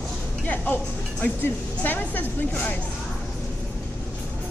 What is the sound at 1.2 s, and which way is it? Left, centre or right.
Speech, left.